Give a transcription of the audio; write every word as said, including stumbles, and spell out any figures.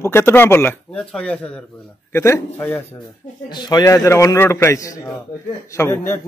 କେତେ ଟଙ୍କା ପଡ଼ିଲା? ଛୟାଅଶୀ ହଜାର ପଡ଼ିଲା। କେତେ? ଛୟାଅଶୀ ହଜାର। ଛୟା ହଜାର on road price ସବୁ।